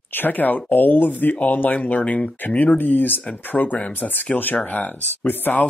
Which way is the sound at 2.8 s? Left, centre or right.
Left.